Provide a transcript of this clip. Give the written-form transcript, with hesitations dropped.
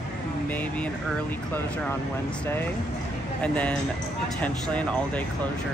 Maybe an early closure on Wednesday, and then potentially an all-day closure.